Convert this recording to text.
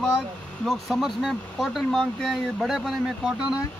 बाद लोग समर्स में कॉटन मांगते हैं, ये बड़े पने में कॉटन है।